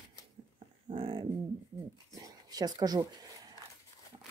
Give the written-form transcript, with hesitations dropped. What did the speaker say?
Сейчас скажу.